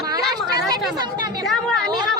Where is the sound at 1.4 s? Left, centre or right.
Centre.